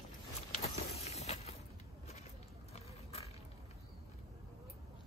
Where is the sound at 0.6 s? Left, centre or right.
Centre.